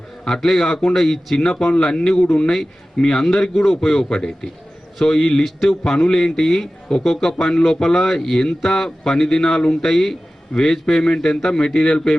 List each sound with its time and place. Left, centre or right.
0.3 s speech: centre
1.5 s speech: centre